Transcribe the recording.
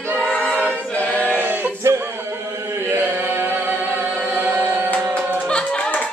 Birthday to you.